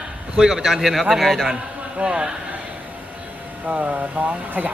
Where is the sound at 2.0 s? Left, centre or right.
Right.